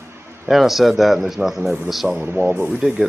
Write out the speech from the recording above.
And I said that, and there's nothing there but a solid wall, but we did get